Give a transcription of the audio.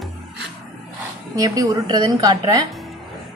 எப்படி உருட்டுறதுன்னு காட்டுறேன்.